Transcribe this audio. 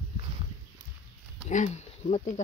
Matigas.